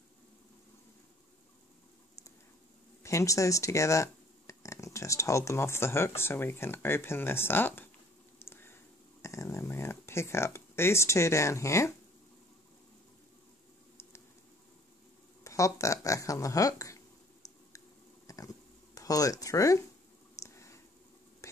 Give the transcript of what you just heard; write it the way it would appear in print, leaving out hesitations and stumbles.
Pinch those together and just hold them off the hook so we can open this up. And then we're going to pick up these two down here, pop that back on the hook and pull it through.